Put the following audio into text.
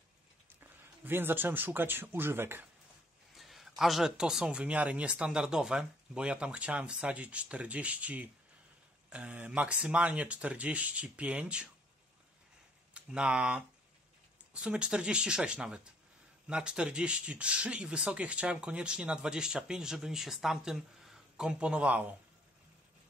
Więc zacząłem szukać używek. A że to są wymiary niestandardowe, bo ja tam chciałem wsadzić 40, maksymalnie 45 na w sumie 46 nawet, na 43 i wysokie chciałem koniecznie na 25, żeby mi się z tamtym komponowało.